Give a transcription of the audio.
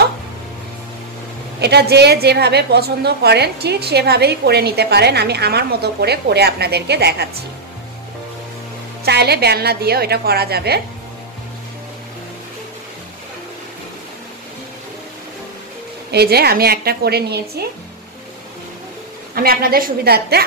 এটা যে যেভাবে পছন্দ করেন ঠিক সেভাবেই করে নিতে পারেন। আমি আমার মতো করে করে আপনাদেরকে দেখাচ্ছি। চাইলে বেলনা দিয়েও এটা করা যাবে। এই যে আমি একটা করে নিয়েছি। আমি আপনাদের সুবিধার্থে